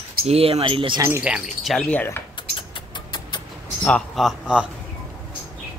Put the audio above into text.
ये हमारी लसानी फैमिली। चल भी आजा। आ आ आ।